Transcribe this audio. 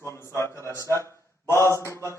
Konusu arkadaşlar. Bazı burada